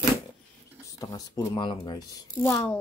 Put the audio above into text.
9:30 malam guys. Wow.